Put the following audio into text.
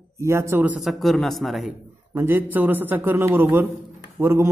या चौरसाचा कर्ण असणार आहे. म्हणजे चौरसाचा कर्ण बरोबर वर्गमूळ.